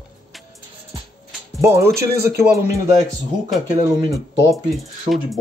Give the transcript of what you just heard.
Bom, eu utilizo aqui o alumínio da Ex-Ruca, aquele alumínio top, show de bola.